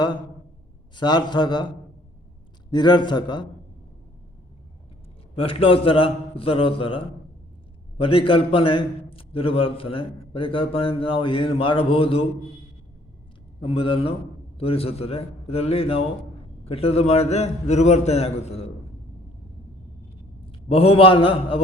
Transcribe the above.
ಸಾರ್ಥಕ, ನಿರರ್ಥಕ, ಪ್ರಶ್ನೋತ್ತರ, ಉತ್ತರೋತ್ತರ, ಪರಿಕಲ್ಪನೆ, ದುರ್ವರ್ತನೆ. ಪರಿಕಲ್ಪನೆಯಿಂದ ನಾವು ಏನು ಮಾಡಬಹುದು ಎಂಬುದನ್ನು ತೋರಿಸುತ್ತದೆ. ಇದರಲ್ಲಿ ನಾವು ಕೆಟ್ಟದ್ದು ಮಾಡಿದರೆ ದುರ್ವರ್ತನೆ ಆಗುತ್ತದೆ. ಬಹುಮಾನ.